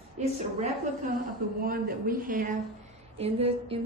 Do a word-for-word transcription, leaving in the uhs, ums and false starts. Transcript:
It's a replica of the one that we have in the in.